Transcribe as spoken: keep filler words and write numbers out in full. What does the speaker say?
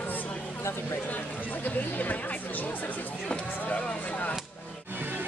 Nothing crazy. She's like a baby in my eyes, and she was like six. Oh my gosh.